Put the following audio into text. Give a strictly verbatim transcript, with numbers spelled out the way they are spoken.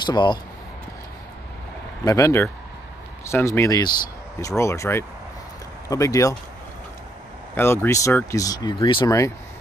First of all, my vendor sends me these, these rollers, right? No big deal. Got a little grease zerk, you, you grease them, right?